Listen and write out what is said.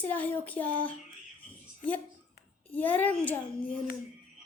Silah yok ya. Yarım can yarım.